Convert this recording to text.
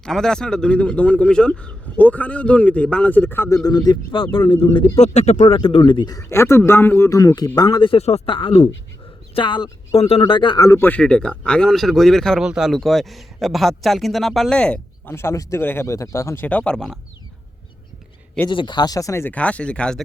আমাদের আছে না একটা দুর্নীতি দমন কমিশন, ওখানেও দুর্নীতি। বাংলাদেশের খাদ্যের দুর্নীতি, পণ্যের দুর্নীতি, প্রত্যেকটা প্রোডাক্টের দুর্নীতি। এত দাম ঊর্ধ্বমুখী। বাংলাদেশের সস্তা আলু, চাল 55 টাকা, আলু 65 টাকা। আগে মানুষের গরিবের খাবার বলতো আলু, কয় ভাত চাল কিনতে না পারলে মানুষ আলু সিদ্ধ করে খেয়ে থাকতো, এখন সেটাও পারবা না। এই যে ঘাস আছে না, এই যে ঘাস, এই যে ঘাস।